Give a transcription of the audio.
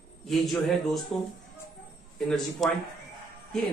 ये जो है दोस्तों एनर्जी पॉइंट, ये।